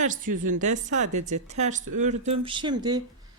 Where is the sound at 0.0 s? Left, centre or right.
Right.